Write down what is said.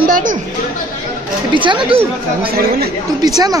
पीछे ना तू, तू पीछे ना।